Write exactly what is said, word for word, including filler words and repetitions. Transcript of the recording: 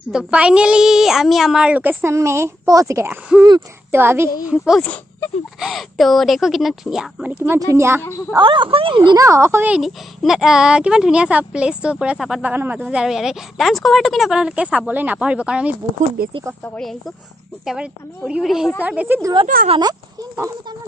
तो फाइनली আমি আমাৰ लोकेशन में पहुंच गया। तो अभी पहुंच गए। तो देखो कितना ধুনীয়া, মানে কিমান ধুনীয়া। অঁ, অসমীয়া হিন্দী ন, অসমীয়া হিন্দী। কিমান ধুনীয়া চাহ প্লেচটো, পূৰা চাহপাত বাগানৰ মাজে মাজে। আৰু ইয়াৰে ডান্স কভাৰটো কিন্তু আপোনালোকে চাবলৈ নাপাহৰিব, কাৰণ আমি বহুত বেছি কষ্ট কৰি আহিছোঁ, একেবাৰে উৰি উৰি আহিছোঁ আৰু বেছি দূৰতো অহা নাই।